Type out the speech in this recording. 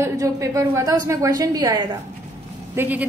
जो पेपर हुआ था उसमें क्वेश्चन भी आया था। देखिए।